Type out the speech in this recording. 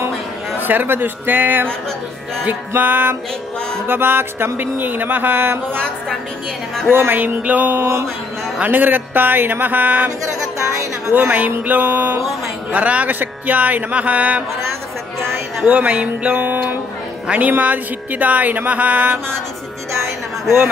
சர்வதுஷ்ட ஜிக்மாம் முகவாக் ஸ்தம்பின்யை நமஹ. ஓம் ஐம் க்ளோம் அனுகிரகத்தாய் நமஹ. ஓம் ஐம் க்ளோம் வராகசக்தியாய் நமஹ. ஓம் ஐம் க்ளோம் அணிமாதி சித்திதாய் நமஹ. ஓம்.